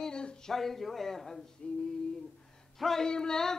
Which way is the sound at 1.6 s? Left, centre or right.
Left.